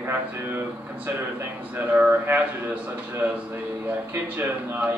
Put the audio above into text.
You have to consider things that are hazardous, such as the kitchen.